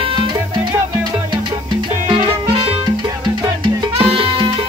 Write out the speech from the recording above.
Noviembre yo me voy a San Vicente.